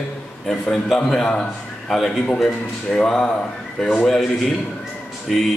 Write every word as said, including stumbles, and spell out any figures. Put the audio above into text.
Enfrentarme a, al equipo que, que, va, que yo voy a dirigir y.